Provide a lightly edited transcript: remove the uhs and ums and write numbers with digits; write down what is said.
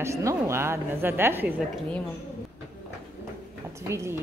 Ну ладно, за Дашей и за Климом. Отвели.